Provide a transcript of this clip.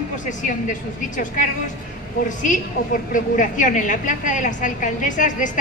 Posesión de sus dichos cargos por sí o por procuración en la plaza de las alcaldesas de esta.